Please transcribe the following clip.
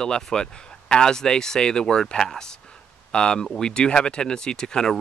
The left foot as they say the word pass. We do have a tendency to kind of